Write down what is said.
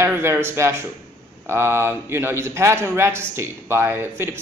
Very, very special. You know, it's patent registered by Philips.